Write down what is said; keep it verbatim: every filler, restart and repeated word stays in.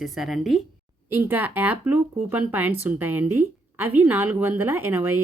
చేశారండి. ఇంకా యాప్లు కూపన్ పాయింట్స్ ఉంటాయండి. అవి నాలుగు వందల ఎనభై.